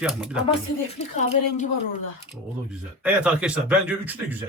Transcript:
Yapma bir dakika. Ama sedefli kahverengi var orada. O da güzel. Evet arkadaşlar, bence üçü de güzel.